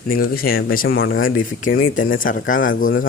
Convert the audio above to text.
നിങ്ങൾക്ക് ക്ഷേമ പെൻഷൻ മുടങ്ങാതെ ലഭിക്കണമെങ്കിൽ തന്നെ സർക്കാർ നൽകുന്ന.